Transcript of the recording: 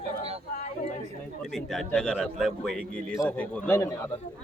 नाही, त्यांच्या घरातल्या बाई गेली तर ते गोंधळ नाही, आता.